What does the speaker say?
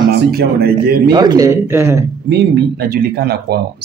Ameangukia Nigeria. Okay. Mimi najulikana kwao.